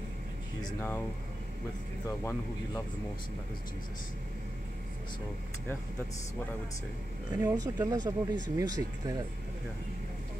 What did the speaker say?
He is now with the one who he loved the most, and that is Jesus. So yeah, that's what I would say. Can you also tell us about his music? Yeah.